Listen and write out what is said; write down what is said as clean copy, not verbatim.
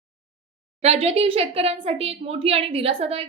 राज्यातील शेतकऱ्यांसाठी एक मोठी आणि दिलासादायक.